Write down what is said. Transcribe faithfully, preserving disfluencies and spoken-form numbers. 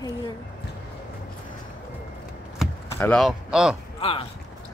Hello. Oh. Ah.